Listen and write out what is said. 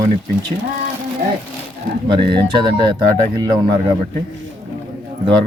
Loan ఇప్పించి, మరి ఏం చేదంటే తాటాకిల్లో ఉన్నారు కాబట్టి ఇదివరకు.